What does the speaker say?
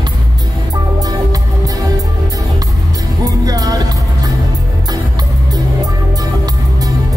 Good God.